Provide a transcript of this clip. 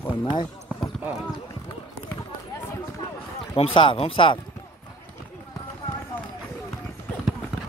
Foi mais. Vamos, sabe, vamos, sabe.